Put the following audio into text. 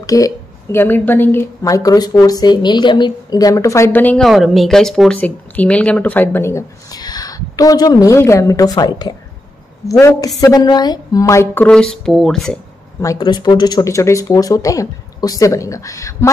के गैमीट बनेंगे। माइक्रोस्पोर से मेल गैमेटोफाइट बनेगा और मेगास्पोर से फीमेल गैमेटोफाइट बनेगा। तो जो मेल गैमेटोफाइट है वो किससे बन रहा है? माइक्रोस्पोर से। माइक्रोस्पोर जो छोटे छोटे स्पोर्स होते हैं उससे बनेगा।